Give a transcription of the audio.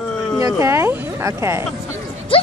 You okay? Okay.